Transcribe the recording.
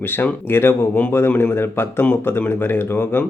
விஷம். இரவு 9 மணி முதல் 10:30 மணி வரை ரோகம்.